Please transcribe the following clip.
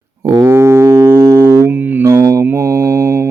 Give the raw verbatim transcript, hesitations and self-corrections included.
ওম নমো।